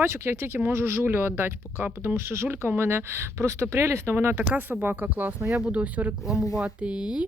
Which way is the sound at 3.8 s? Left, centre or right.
Right.